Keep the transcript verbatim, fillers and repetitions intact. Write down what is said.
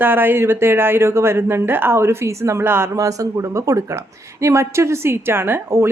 ആറായിരം ഇരുപത്തേഴായിരം ഒക്കെ വരുന്നുണ്ട്. ആ ഒരു ഫീസ് നമ്മൾ ആറുമാസം കൂടുമ്പോൾ കൊടുക്കണം. ഇനി മറ്റൊരു സീറ്റാണ് ഓൾ.